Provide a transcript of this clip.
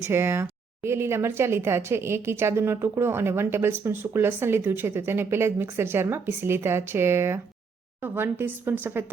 છે. બે લીલા મરચાં લીધા છે, 1 ઇંચ આદુનો ટુકડો અને 1 ટેબલ સ્પૂન સૂકું લસણ લીધું છે, તો તેને પહેલાં જ મિક્સર જારમાં પીસી લીધા છે. 1 ટીસ્પૂન સફેદ.